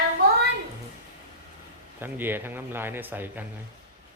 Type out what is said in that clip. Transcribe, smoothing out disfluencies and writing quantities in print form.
บน ทั้งเหย่ทั้งน้ำลายเนี่ยใส่กันเลย